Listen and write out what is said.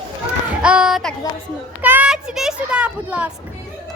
Так, зараз ми. Кать, іди сюди, будь ласка.